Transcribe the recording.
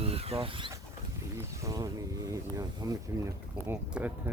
그러니까 2002년 30년, 꽤.